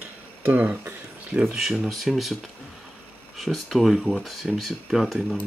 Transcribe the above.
Так, следующий у нас 76 год, 75-й нам.